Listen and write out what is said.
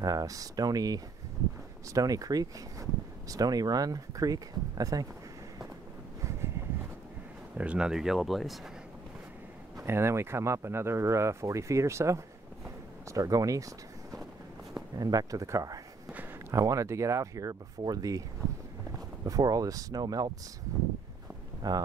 Stony Creek, Stony Run Creek, I think. There's another yellow blaze. And then we come up another 40 feet or so, start going east, and back to the car. I wanted to get out here before all this snow melts.